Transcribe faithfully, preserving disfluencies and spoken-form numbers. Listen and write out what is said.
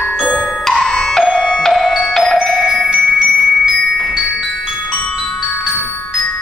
(no speech)